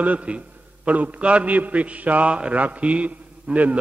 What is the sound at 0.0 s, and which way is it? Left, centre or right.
A man's voice, right.